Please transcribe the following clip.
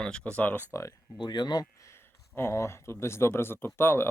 Заростає бур'яном. О, тут десь добре затоптали.